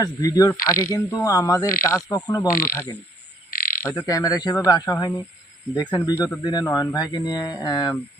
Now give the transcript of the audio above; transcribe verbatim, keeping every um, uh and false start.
ভিডিওর ফাঁকে কিন্তু আমাদের কাজ কখনো বন্ধ থাকেনি, হয়তো ক্যামেরায় সেভাবে আসা হয়নি। দেখছেন বিগত দিনে নয়ন ভাইকে নিয়ে।